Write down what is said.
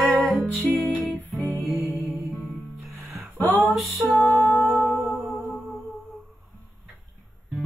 Itchy feet, for sure.